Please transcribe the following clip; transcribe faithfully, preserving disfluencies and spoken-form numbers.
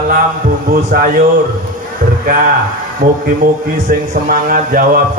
Salam bumbu sayur berkah. Mugi-mugi sing semangat jawab.